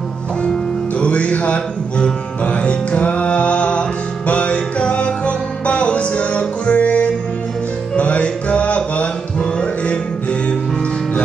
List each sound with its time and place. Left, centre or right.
1.0 s music: left